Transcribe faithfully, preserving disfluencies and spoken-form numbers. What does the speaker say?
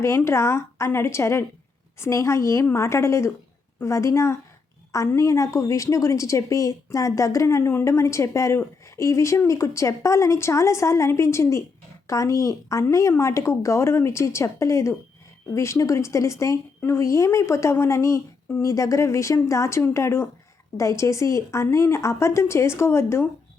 ఏంట్రా అన్నాడు చరణ్. స్నేహ ఏం మాట్లాడలేదు. వదినా, అన్నయ్య నాకు విష్ణు గురించి చెప్పి తన దగ్గర నన్ను ఉండమని చెప్పారు. ఈ విషయం నీకు చెప్పాలని చాలాసార్లు అనిపించింది. కానీ అన్నయ్య మాటకు గౌరవం ఇచ్చి చెప్పలేదు. విష్ణు గురించి తెలిస్తే నువ్వు ఏమైపోతావోనని నీ దగ్గర విషయం దాచి ఉంటాడు. దయచేసి అన్నయ్యని అబద్ధం చేసుకోవద్దు.